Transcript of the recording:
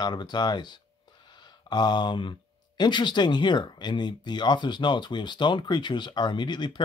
Out of its eyes. Interesting here in the author's notes, we have stone creatures are immediately